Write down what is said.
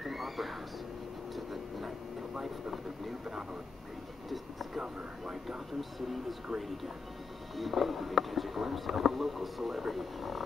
Opera House to the nightlife of the New Bowery. Discover why Gotham City is great again. You may even catch a glimpse of a local celebrity.